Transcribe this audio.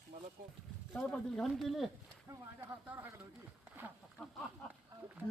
काय पाटील, घाण केली? माझ्या हातावर हागलं होती.